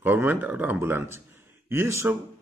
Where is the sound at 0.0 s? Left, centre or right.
Right.